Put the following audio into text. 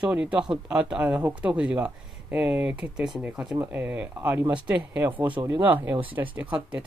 龍と北勝富士が、決定戦で勝ちま、ありまして、豊昇龍が、押し出して勝って。